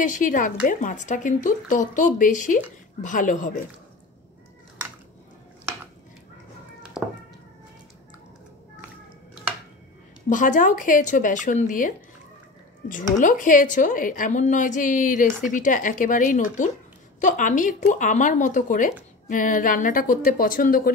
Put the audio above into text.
বেশি রাখবে মাছটা কিন্তু তত বেশি ভালো হবে। ভাজাও খেয়েছো বেসন দিয়ে, ঝোলও খেয়েছো, এমন নয় যে এই রেসিপিটা একেবারেই নতুন। তো আমি একটু আমার মতো করে রান্নাটা করতে পছন্দ করি।